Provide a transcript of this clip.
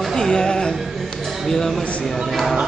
Dia bila masih ada.